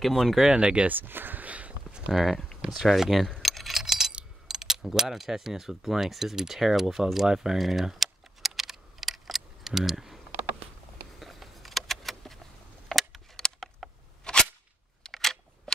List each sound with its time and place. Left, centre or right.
0.0 s speech: centre
0.5 s speech: centre
0.8 s a sound: right
2.1 s speech: centre
3.4 s keys jangling: centre
4.5 s speech: centre
11.1 s keys jangling: centre
12.8 s a sound: centre
14.2 s a sound: centre
15.0 s camera: centre